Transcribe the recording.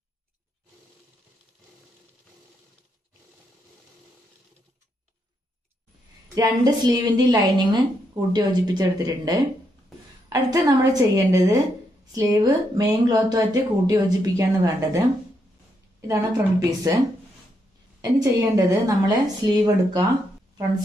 രണ്ട് സ്ലീവിന്റെ ലൈനിങ് കൂട്ടി യോജിപ്പിച്ചെടുത്തിട്ടുണ്ട്. അടുത്ത് നമ്മൾ ചെയ്യേണ്ടത് സ്ലീവ് മെയിൻ ക്ലോത്തുമായിട്ട് കൂട്ടി യോജിപ്പിക്കുകയാണ് വേണ്ടത്. ഇതാണ് ഫ്രണ്ട് പീസ്. ഇനി ചെയ്യേണ്ടത് നമ്മളെ സ്ലീവ് എടുക്കുക, ഫ്രണ്ട്.